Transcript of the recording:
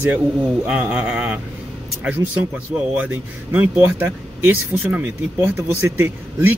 A junção com a sua ordem, não importa esse funcionamento, importa você ter